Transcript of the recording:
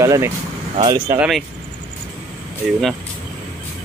Eh. Alis na kami. Ayun na.